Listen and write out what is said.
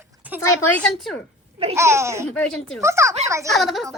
저의 버전 2. 네. 버전 2. 포스터, 포스터 말지. 아, 맞다, 포스터.